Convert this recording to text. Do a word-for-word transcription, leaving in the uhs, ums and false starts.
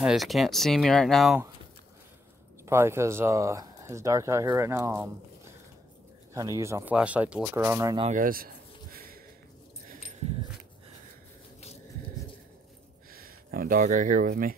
You guys can't see me right now. It's probably 'cause uh, it's dark out here right now. I'm kinda using a flashlight to look around right now, guys. I have a dog right here with me.